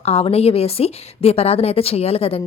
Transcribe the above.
ఆవు నెయ్యి వేసి దీపారాధన అయితే చేయాలి కదండి.